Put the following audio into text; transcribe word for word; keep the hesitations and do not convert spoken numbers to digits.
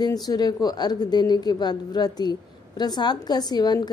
दिन सूर्य को अर्घ देने के बाद व्रती प्रसाद का सेवन।